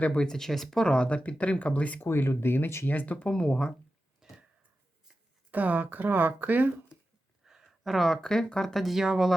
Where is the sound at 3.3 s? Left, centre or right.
Centre.